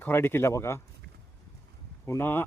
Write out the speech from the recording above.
खराडी किल्ला बघा. पुन्हा.